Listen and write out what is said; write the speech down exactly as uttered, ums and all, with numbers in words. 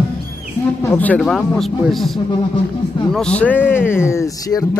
Observamos, pues, no sé, cierta